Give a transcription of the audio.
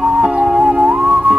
(no speech)